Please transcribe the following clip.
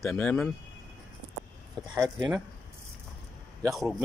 تماما. فتحات هنا يخرج.